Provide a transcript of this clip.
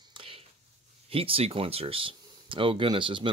Heat sequencers. Oh goodness, it's been